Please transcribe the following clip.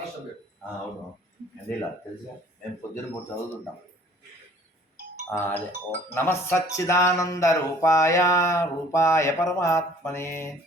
అవును, హిందీలో తెలుసా, మేము పొద్దున పూట చదువుతుంటాం. అదే నమః సచ్చిదానంద రూపాయ రూపాయ పరమాత్మనే.